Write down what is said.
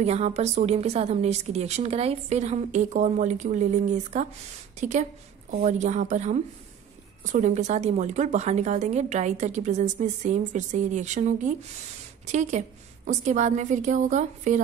यहाँ पर सोडियम के साथ हमने इसकी रिएक्शन कराई, फिर हम एक और मॉलिक्यूल ले लेंगे इसका, ठीक है, और यहाँ पर हम सोडियम के साथ ये मॉलिक्यूल बाहर निकाल देंगे। ड्राई ईथर की प्रेजेंस में सेम फिर से ये रिएक्शन होगी, ठीक है। उसके बाद में फिर क्या होगा, फिर।